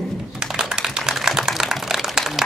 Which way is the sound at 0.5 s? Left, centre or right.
Centre.